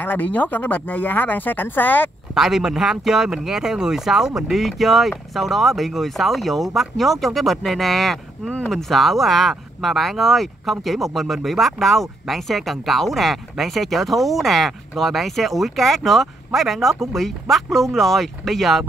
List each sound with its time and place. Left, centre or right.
0.0 s speech: left
2.3 s speech: centre